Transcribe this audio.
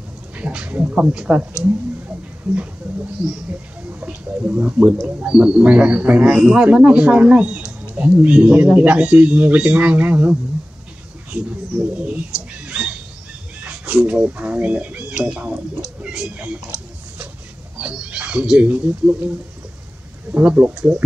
ខំឆ្កឹះ បឺតមិនម៉ែបែ ហើយមកនេះ ទៅនេះ។ គេដាក់ជើងមកវាចងាងងាងនោះ គឺវៃផាងនេះទៅបោយើងទៅលុកលប្លុក។